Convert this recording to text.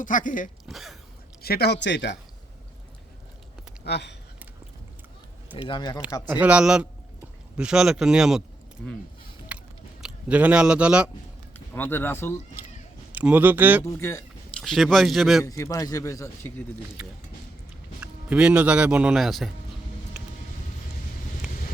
থাকে সেটা হচ্ছে এটা। আহ, এই যে আমি এখন খাচ্ছি। আসলে আল্লাহর বিশাল একটা নিয়ামত, যেখানে আল্লাহ তাআলা আমাদের রাসূল মধুকে মধুকে শেফা হিসেবে স্বীকৃতি দিয়েছে। বিভিন্ন জায়গায় বর্ণনায় আছে।